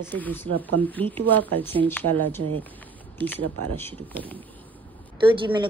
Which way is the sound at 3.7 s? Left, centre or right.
Centre.